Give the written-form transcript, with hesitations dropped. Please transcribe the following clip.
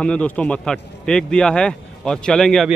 हमने दोस्तों मत्था टेक दिया है और चलेंगे अभी।